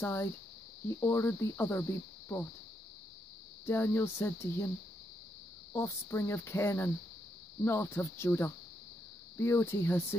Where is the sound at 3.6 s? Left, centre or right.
Centre.